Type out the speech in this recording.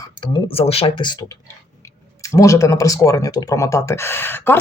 Тому залишайтесь тут. Можете на прискорення тут промотати.